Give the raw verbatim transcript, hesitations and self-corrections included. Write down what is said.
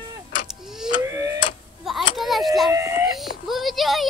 Ve arkadaşlar bu videoyu